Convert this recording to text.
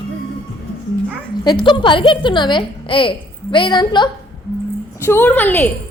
ఎత్తుకొని పరిగెడుతున్నావే. ఏ వేయి దాంట్లో చూడు మళ్ళీ.